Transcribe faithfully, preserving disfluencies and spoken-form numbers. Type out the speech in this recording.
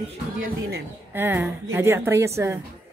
ديال لينان. آه هذه عطريه.